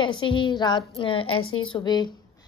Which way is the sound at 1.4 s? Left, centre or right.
Left.